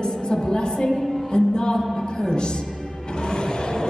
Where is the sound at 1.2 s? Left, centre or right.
Centre.